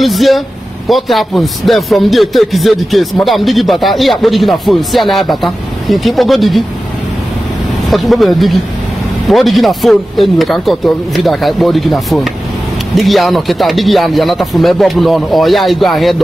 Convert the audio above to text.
Malụzie what happens. Then from there, take the case. Madam, di gị bata, ị akpọ di gị na phone, si ya na ya bata. Nke ịkpọgo di gị, ọkụ ikpobere di gị, kpọọ di gị na phone. Enyiwe ka nkọtọ video ka ị kpọọ di gị na phone. Di gị ya anọ kịta, di gị ya nata from ebe ọbụla ọ nọ, ọ ya go ahead.